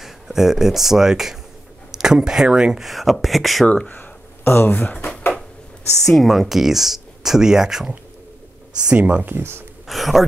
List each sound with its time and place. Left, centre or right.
0.0 s speech: centre
2.8 s speech: centre
3.6 s speech: centre
3.9 s a sound: left
5.9 s speech: centre
8.8 s speech: right
9.3 s speech: right
9.8 s speech: centre